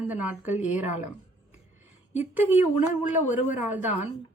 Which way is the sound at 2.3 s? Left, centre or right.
Centre.